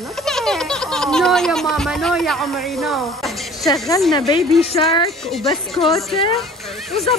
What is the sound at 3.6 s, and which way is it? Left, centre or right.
Speech, centre.